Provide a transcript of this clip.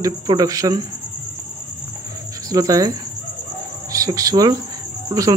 Reproduction होता है, sexual reproduction.